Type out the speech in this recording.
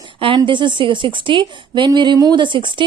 And this is 60. When we remove the 60,